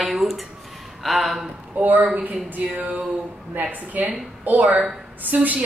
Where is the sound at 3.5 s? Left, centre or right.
Right.